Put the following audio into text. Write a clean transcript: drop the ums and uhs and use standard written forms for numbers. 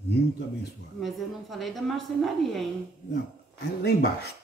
Muito abençoado. Mas eu não falei da marcenaria, hein? Não, é lá embaixo.